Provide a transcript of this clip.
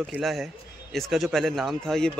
किला है इसका जो पहले नाम था ये।